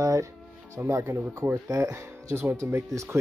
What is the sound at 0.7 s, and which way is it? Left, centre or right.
Speech, right.